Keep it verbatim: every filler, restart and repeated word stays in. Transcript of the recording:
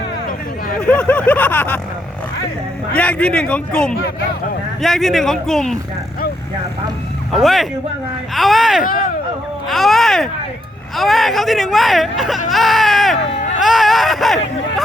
แยกที่หนึ่งของกลุ่ม แยกที่หนึ่งของกลุ่ม เอาเว้ย เอาเว้ย เอาเว้ย เอาเว้ยเข้าที่หนึ่งเว้ยเอ้ยเอ้ยเอ้ย